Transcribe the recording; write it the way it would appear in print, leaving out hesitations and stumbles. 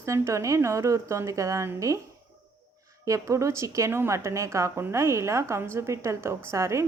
చూస్తుంటూనే నోరు ఊరుతోంది కదా అండి. ఎప్పుడు చికెను మటనే కాకుండా ఇలా కంసుపిట్టలతో ఒకసారి.